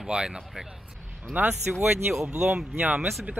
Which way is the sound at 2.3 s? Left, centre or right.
Right.